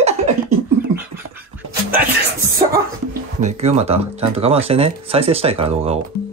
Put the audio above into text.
ね、行くよ、また。ちゃんと我慢してね。再生したいから、動画を。